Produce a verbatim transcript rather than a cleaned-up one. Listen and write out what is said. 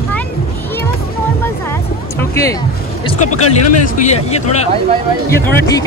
हाँ ये बस नॉर्मल सा है। ओके, इसको पकड़ लिया ना मैंने इसको, ये ये थोड़ा ये थोड़ा ठीक है।